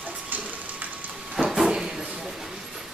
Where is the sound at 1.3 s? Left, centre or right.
Centre.